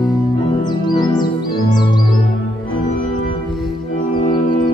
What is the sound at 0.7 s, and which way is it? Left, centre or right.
Music, centre.